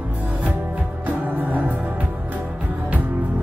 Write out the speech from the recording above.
(no speech)